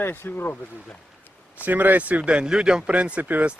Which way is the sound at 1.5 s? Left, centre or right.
Right.